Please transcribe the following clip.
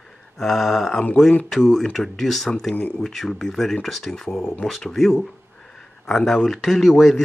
I'm going to introduce something which will be very interesting for most of you, and I will tell you why this